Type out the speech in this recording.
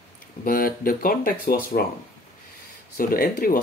But the context was wrong. So the entry was